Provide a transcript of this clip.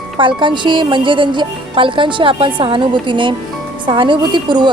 पालकांशी म्हणजे त्यांची पालकांशी आपण सहानुभूतीपूर्वक.